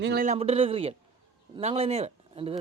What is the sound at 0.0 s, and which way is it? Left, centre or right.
Speech, right.